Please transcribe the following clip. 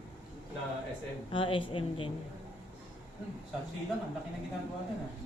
Na SM. Oh, SM din. Sa silang, ang laki na ginagawa doon ah.